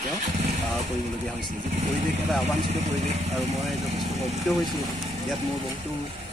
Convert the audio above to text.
তেওঁ কৰিবলগীয়া হৈছে। যিটো পৰিৱেশ এটা অবাঞ্ছিত পৰিৱেশ আৰু মই যথেষ্ট গৰ্বিত হৈছোঁ। ইয়াত মোৰ বহুতো।